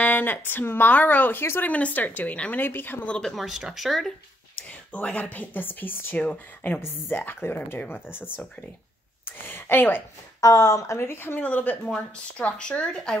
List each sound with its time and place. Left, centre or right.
0.0 s speech: left
2.5 s speech: left
3.1 s speech: centre
3.3 s speech: centre
4.6 s speech: left
10.4 s speech: left
11.0 s speech: left
11.4 s speech: left